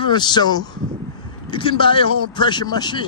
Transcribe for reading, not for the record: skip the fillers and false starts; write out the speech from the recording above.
So you can buy your own pressure machine.